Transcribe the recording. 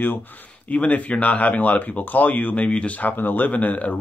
Even if you're not having a lot of people call you, maybe you just happen to live in a